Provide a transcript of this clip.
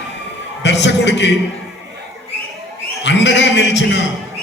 దర్శకుడికి అండగా నిలిచిన.